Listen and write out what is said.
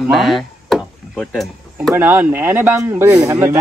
බෑ. උඹට උඹ නාන්නේ නෑනේ බං. උඹ හැම.